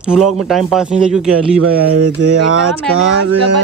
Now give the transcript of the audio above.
Vlog में time pass नहीं था क्योंकि अली भाई आए हुए थे आज। कहाँ?